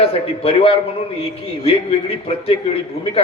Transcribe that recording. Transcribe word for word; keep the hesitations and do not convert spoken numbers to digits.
परिवार म्हणून एकी वेगवेगळी प्रत्येक वेळी भूमिका.